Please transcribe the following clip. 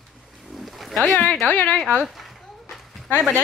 Đổ vô đây, đổ vô đây, ừ. Đây bà để.